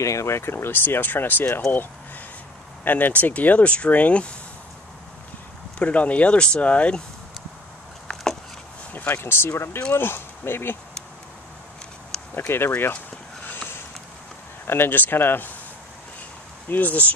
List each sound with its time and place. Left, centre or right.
0.0 s speech: left
1.4 s speech: left; by 4.4 s centre
5.8 s speech: left
8.1 s a sound: centre
9.1 s speech: left
12.4 s speech: left
13.5 s vehicle: left
14.7 s speech: left
16.6 s speech: left